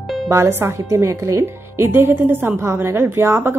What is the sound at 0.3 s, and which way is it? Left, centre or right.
Speech, right.